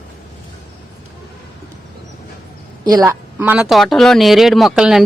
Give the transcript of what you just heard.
ఇలా మన తోటలో నేరేడు మొక్కలనండి.